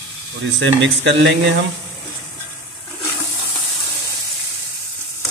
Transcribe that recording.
और इसे मिक्स कर लेंगे हम।